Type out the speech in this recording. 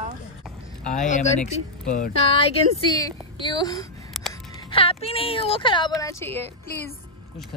I am an expert. हाँ, I can see you. Happy नहीं हूँ, वो खराब होना चाहिए प्लीज। कुछ।